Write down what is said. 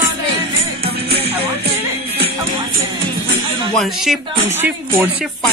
1 shape, 2 shape, 4 shape, 5.